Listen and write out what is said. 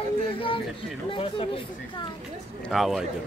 ها هو يدير.